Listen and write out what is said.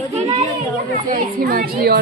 हिमाचली और।